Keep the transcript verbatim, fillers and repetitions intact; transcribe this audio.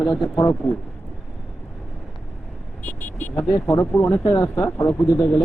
হচ্ছে খড়গপুর। এখান থেকে খড়গপুর অনেকটাই রাস্তা, খড়গপুর যেতে গেলে।